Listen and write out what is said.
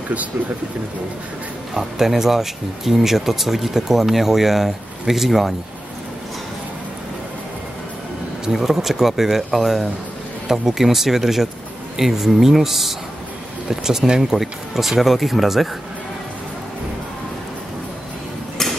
A ten je zvláštní tím, že to, co vidíte kolem něho, je vyhřívání. Zní to trochu překvapivě, ale Toughbooky musí vydržet i v minus, teď přesně nevím kolik, prostě ve velkých mrazech.